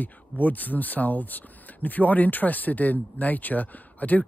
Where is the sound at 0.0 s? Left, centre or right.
Left.